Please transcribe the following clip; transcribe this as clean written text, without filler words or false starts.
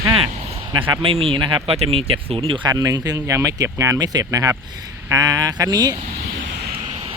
5นะครับไม่มีนะครับก็จะมี 70 อยู่คันหนึ่งซึ่งยังไม่เก็บงานไม่เสร็จนะครับ คันนี้